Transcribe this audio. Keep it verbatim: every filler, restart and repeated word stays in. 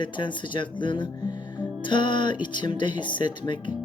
Ten sıcaklığını ta içimde hissetmek.